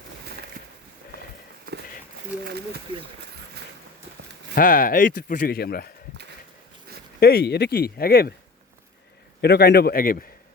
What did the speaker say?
হ্যাঁ, এই তো পৌঁছে গেছি আমরা। এই এটা কি অ্যাগেভ? এটা কাইন্ড অফ অ্যাগেভ।